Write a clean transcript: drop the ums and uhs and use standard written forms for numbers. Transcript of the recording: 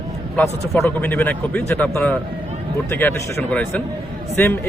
Plus হচ্ছে photocopy নেবেন এক কপি, যেটা আপনারা বোর্ড থেকে অ্যাটেস্টেশন করাইছেন। সেম।